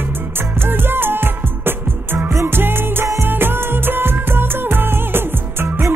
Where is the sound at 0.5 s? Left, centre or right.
Right.